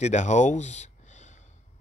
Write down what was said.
The hose.